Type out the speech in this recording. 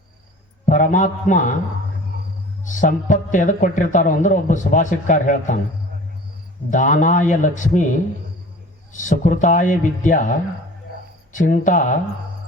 ಪರಮಾತ್ಮ ಸಂಪತ್ತು ಎದಕ್ಕೆ ಕೊಟ್ಟಿರ್ತಾರೋ ಅಂದ್ರೆ ಒಬ್ಬ ಸುಭಾಷಿತಕಾರ ಹೇಳ್ತಾನೆ, ದಾನಾಯ ಲಕ್ಷ್ಮಿ ಸುಕೃತಾಯ ವಿದ್ಯಾ ಚಿಂತಾ.